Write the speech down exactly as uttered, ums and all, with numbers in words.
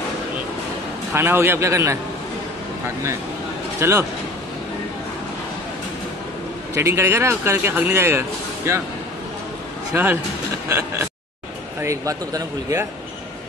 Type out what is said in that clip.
खाना हो गया, अब क्या करना है? भागना है। चलो चैटिंग करेगा ना, करके हगने जाएगा क्या? चल। अरे एक बात तो बताना भूल गया।